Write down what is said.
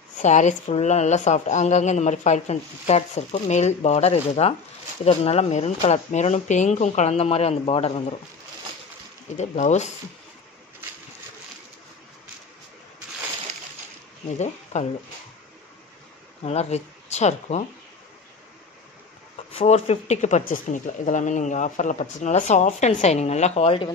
சாரீஸ் ஃபுல்லாக நல்லா சாஃப்ட். அங்கங்கே இந்த மாதிரி ஃபைவ் பிரிண்ட் பேட்ஸ் இருக்கும். மேல் பார்டர் இதுதான். இது ஒரு நல்லா மெரூன் கலர், மெரூனும் பிங்க்கும் கலந்த மாதிரி அந்த பார்டர் வந்துடும். இது ப்ளவுஸ், இது பல்லு. நல்லா ரிச்சாக இருக்கும். 450க்கு பர்ச்சேஸ் பண்ணிக்கலாம். இதெல்லாமே நீங்கள் ஆஃபரில் பர்ச்சேஸ். நல்லா soft and shining, நல்லா குவாலிட்டி. வந்து.